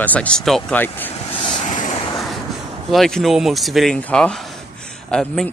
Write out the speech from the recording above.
It's like stock, like a normal civilian car. Mink.